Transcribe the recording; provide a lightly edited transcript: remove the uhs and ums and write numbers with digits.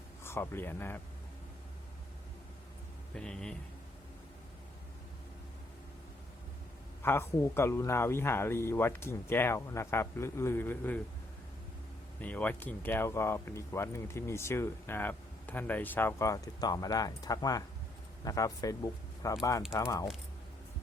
ขอบเหรียญนะครับ เป็นอย่างนี้ พระครูกรุณาวิหารีวัดกิ่งแก้วนะครับลือลือลือ นี่วัดกิ่งแก้วก็เป็นอีกวัดหนึ่งที่มีชื่อนะครับ ท่านใดชอบก็ติดต่อมาได้ ทักมานะครับ Facebook พระบ้านพระเหมา